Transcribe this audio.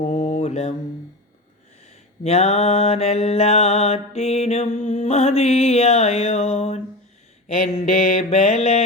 ഞാനെല്ലാറ്റിനും മതിയായോൻ എന്റെ.